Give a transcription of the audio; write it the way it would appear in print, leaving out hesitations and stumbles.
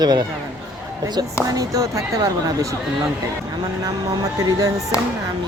যাবে না। যাবে না। প্যাকিংস মানেই তো থাকতে পারবো না বেশিক্ষণ, লং টাইম। আমার নাম মোহাম্মদ হৃদয় হোসেন, আমি।